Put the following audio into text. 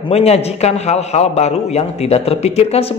Menyajikan hal-hal baru yang tidak terpikirkan.